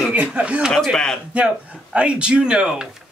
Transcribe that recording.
That's bad. Now, I do know.